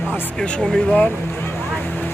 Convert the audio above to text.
আজকে শনিবার।